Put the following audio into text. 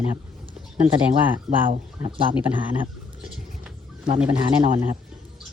นะครับ นั่นแสดงว่าวาล์วนะครับวาล์วมีปัญหานะครับ วาล์วมีปัญหาแน่นอนนะครับ